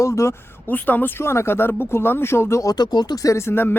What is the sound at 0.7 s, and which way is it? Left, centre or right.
Speech, left.